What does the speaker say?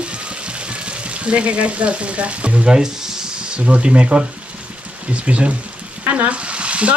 देखे गाइस दर्शन का। देखो गाइस, रोटी मेकर स्पेशल। खाना।